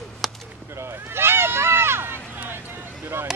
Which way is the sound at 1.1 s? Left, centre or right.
Right.